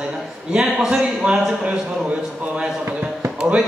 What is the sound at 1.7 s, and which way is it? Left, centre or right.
Speech, right.